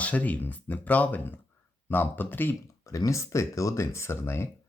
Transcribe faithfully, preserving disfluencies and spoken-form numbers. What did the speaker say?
Наша рівність неправильна. Нам потрібно перемістити один сірник.